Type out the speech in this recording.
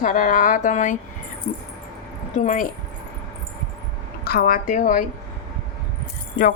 সারা রাত তোমায় খাওয়াতে হয়।